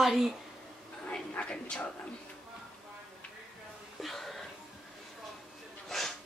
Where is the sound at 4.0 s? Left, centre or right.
Centre.